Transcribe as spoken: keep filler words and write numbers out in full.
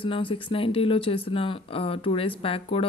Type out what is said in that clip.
Six నైంటీలో చేస్తున్నాం. Two days back కూడా.